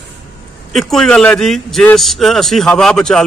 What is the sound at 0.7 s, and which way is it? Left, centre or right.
A man's voice, centre.